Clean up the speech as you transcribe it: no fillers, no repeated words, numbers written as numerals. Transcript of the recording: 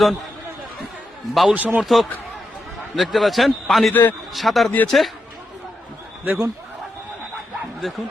বাউল সমর্থক দেখতে পাচ্ছেন পানিতে সাঁতার দিয়েছে। দেখুন দেখুন।